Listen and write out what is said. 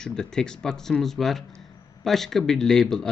Şurada text box'ımız var. Başka bir label.